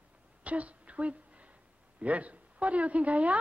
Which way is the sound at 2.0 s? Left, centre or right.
Right.